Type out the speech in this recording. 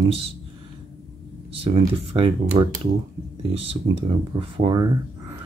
75 over 2 is 75 over 4.